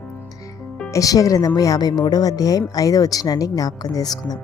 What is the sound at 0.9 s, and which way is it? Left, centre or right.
Speech, left.